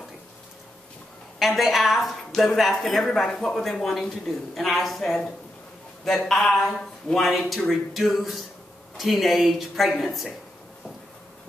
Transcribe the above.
And they was asking everybody what were they wanting to do. And I said that I wanted to reduce teenage pregnancy.